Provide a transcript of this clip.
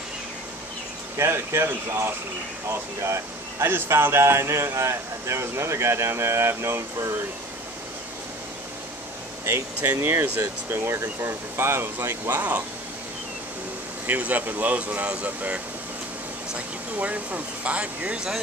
Kevin's awesome, awesome guy. I just found out there was another guy down there that I've known for 8-10 years that's been working for him for 5. I was like, wow. He was up at Lowe's when I was up there. It's like, you've been working for him for 5 years? I